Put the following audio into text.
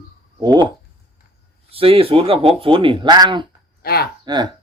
โอ้ 40 กับ 60 นี่ล่าง เออ